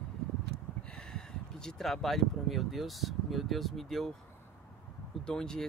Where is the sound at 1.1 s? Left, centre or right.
Centre.